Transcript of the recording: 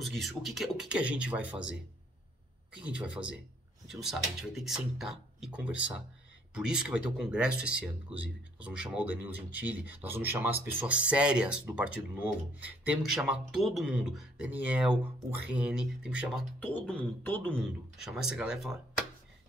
Isso. O que a gente vai fazer? O que a gente vai fazer? A gente não sabe, a gente vai ter que sentar e conversar. Por isso que vai ter o Congresso esse ano, inclusive. Nós vamos chamar o Danilo Gentili, nós vamos chamar as pessoas sérias do Partido Novo. Temos que chamar todo mundo. Daniel, o Rene, temos que chamar todo mundo, todo mundo. Chamar essa galera e falar: